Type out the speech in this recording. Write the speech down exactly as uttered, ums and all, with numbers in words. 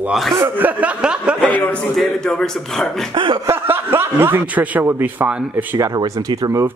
Locks. Hey, you want to see David Dobrik's apartment? You think Trisha would be fun if she got her wisdom teeth removed?